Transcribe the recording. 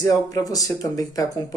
Dizer algo para você também que está acompanhando.